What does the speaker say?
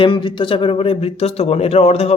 Same বৃত্তচাপের উপরে বৃত্তস্থ কোণ, এটা অর্ধেক।